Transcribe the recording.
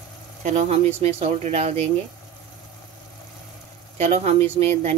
चलो हम इसमें सॉल्ट डाल देंगे। चलो हम इसमें धनिया।